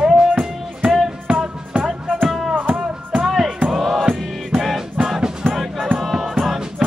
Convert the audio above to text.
郡原発再稼働反対。郡原発再稼働反対。